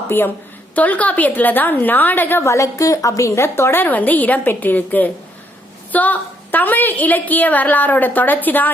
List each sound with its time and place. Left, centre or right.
0.8 s a woman's voice: left
2.4 s a woman's voice: left